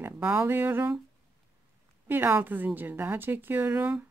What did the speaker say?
Bağlıyorum. Bir altı zincir daha çekiyorum.